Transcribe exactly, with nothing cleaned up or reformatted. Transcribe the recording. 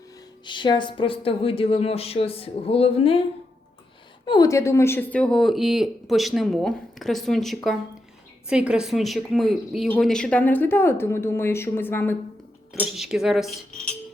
Зараз просто виділимо щось головне. Ну, от я думаю, що з цього і почнемо красунчика. Цей красунчик, ми його нещодавно розглядали, тому думаю, що ми з вами трошечки зараз.